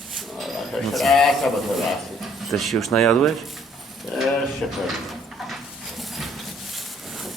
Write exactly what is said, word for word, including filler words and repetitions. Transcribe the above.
No, jakaś rasa, bo to rasy. Też się już najadłeś? Też się pewnie.